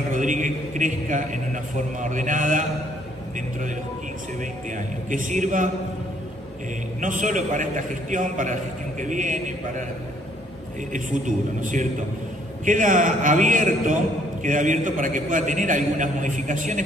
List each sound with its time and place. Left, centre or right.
0.1 s a man's voice: right
4.4 s a man's voice: right
7.0 s a man's voice: right
10.9 s a man's voice: right